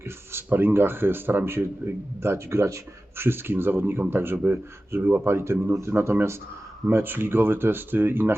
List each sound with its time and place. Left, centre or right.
0.0 s speech: right